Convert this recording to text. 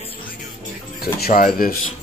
to try this